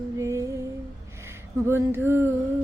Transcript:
রে বন্ধু।